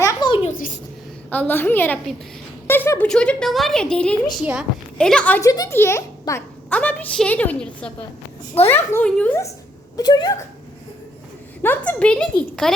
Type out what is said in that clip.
Ayakla oynuyoruz biz. Allah'ım yarabbim. Arkadaşlar bu çocuk da var ya delirmiş ya. Ele acıdı diye. Bak ama bir şeyle oynuyoruz sabah. Ayakla oynuyoruz. Bu çocuk ne yaptı belli değil. Kale.